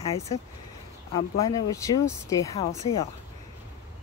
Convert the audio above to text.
Hais xwb, blend it with juice ces haus xwb yom.